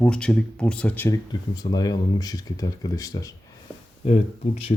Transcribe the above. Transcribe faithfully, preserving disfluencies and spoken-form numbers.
Burçelik Bursa Çelik Döküm Sanayi Anonim Şirketi arkadaşlar. Evet, Burçelik.